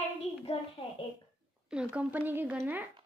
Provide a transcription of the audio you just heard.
Gun है एक। Company की गन है।